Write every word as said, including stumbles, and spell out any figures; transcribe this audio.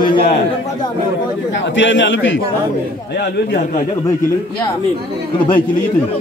Atiya ne alpi. Aya lwe diar ka jaga bai kili. Ko bai kili yitin.